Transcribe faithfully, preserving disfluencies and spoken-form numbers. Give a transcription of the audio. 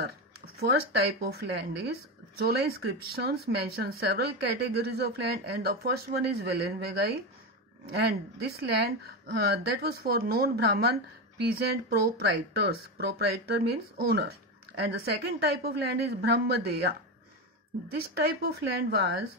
First type of land is Chola inscriptions mention several categories of land, and the first one is Velanvegai, and this land uh, that was for non-Brahman peasant proprietors. Proprietor means owner. And the second type of land is Brahmadeya. This type of land was